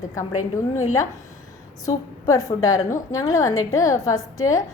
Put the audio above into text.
Complaint ഒന്നുമില്ല, super ഫുഡായിരുന്നു. ഞങ്ങൾ വന്നിട്ട് ഫസ്റ്റ്